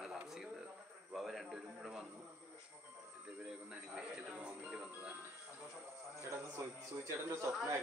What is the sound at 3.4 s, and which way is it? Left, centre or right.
Speech, centre.